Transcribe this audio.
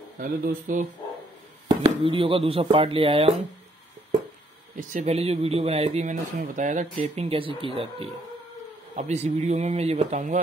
Hello दोस्तों, मैं video का दूसरा पार्ट ले आया हूँ। इससे पहले जो वीडियो बनाई थी मैंने उसमें बताया था टेपिंग कैसे की जाती है। अब इस वीडियो में मैं ये बताऊंगा।